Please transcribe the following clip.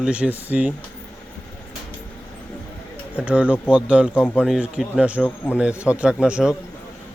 SC। এটা হলো পদ্মা অয়েল কোম্পানির কীটনাশক, মানে ছত্রাকনাশক।